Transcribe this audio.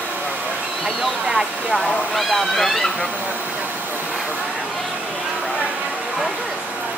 I know back here, I don't know about the.